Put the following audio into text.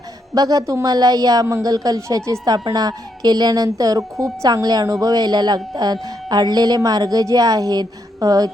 बघा, तुम्हाला या मंगल कलशाची स्थापना केल्यानंतर खूप चांगले अनुभव यायला लागतात. अडलेले मार्ग जे आहेत.